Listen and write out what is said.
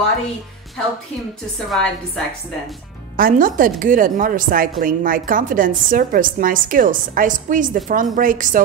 Body helped him to survive this accident. I'm not that good at motorcycling. My confidence surpassed my skills. I squeezed the front brake so